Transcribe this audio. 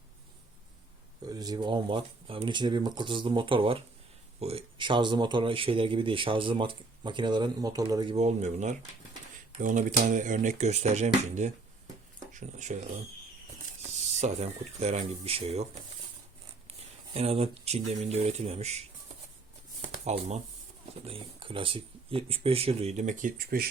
Gördüğünüz gibi 10 watt. Bunun içinde bir mıknatıslı motor var. Bu şarjlı motor şeyler gibi değil. Şarjlı makinelerin motorları gibi olmuyor bunlar. Ve ona bir tane örnek göstereceğim şimdi. Şunu şöyle alalım. Zaten kutuda herhangi bir şey yok. En azından Çin'de minde üretilmemiş. Alman. Zaten klasik 75 yıl demek ki 75.